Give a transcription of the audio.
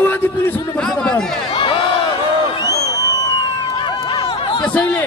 माओवादी पुलिस हुनुपर्छ तपाईँहरू। त्यसैले।